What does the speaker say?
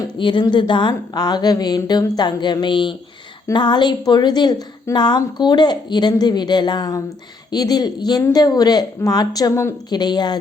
இருந்துதான் ஆக வேண்டும் தங்கமே. நாளை பொழுதில் நாம் கூட இறந்து விடலாம். இதில் எந்த ஒரு மாற்றமும் கிடையாது.